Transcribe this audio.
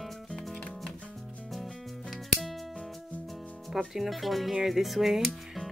Popped in the phone here this way.